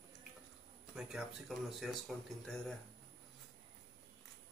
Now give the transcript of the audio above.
ಕ್ಯಾಪ್ಸಿಕಮ್ನ ಸೇರಿಸ್ಕೊಂಡು ತಿಂತಾಯಿದ್ರೆ.